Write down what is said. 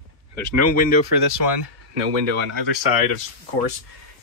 There's no window for this one, no window on either side, of course.